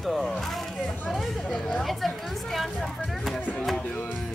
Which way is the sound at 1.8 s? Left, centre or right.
Centre.